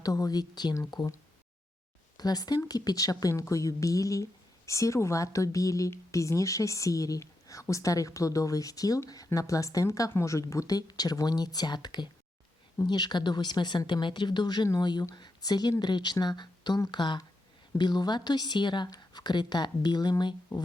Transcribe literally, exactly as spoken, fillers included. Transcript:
Відтінку. Пластинки під шапинкою білі, сірувато-білі, пізніше сірі. У старих плодових тіл на пластинках можуть бути червоні цятки. Ніжка до восьми сантиметрів довжиною, циліндрична, тонка, білувато-сіра, вкрита білими.